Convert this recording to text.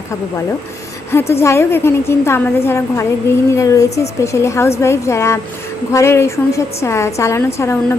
দেখাবো বলো। হ্যাঁ, তো যাই হোক, এখানে কিন্তু আমাদের যারা ঘরের গৃহিণীরা রয়েছে, স্পেশালি হাউসওয়াইফ, যারা ঘরের এই সংসার চালানো ছাড়া অন্য